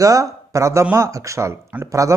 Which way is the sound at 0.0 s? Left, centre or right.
Right.